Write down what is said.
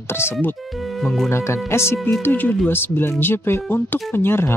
Tersebut menggunakan SCP-729JP untuk menyerang.